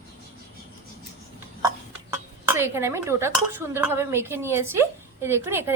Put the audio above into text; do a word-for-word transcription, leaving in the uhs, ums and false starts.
তো এখানে আমি ডোটা খুব সুন্দরভাবে মেখে নিয়েছি। এই দেখুন, এখানে।